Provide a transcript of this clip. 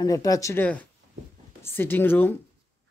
And attached sitting room.